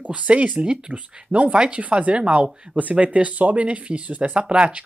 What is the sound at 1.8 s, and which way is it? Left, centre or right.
Speech, right.